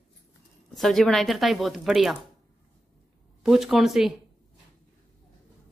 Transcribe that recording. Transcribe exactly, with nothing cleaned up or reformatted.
सब्जी बनाई तेरे ताई बहुत बढ़िया। पूछ कौन सी?